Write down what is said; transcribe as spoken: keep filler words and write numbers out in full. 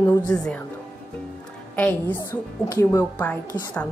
Dizendo: É isso o que o meu Pai que está